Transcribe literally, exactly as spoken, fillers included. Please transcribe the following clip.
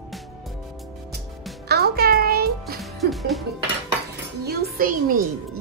Okay. You see me.